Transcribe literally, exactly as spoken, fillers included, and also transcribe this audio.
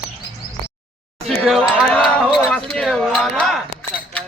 वासुदेव आला हो, वासुदेव आला.